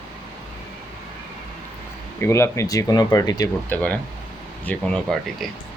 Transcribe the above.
এগুলো আপনি যে কোনো পার্টিতে পড়তে পারেন, যে কোনো পার্টিতে।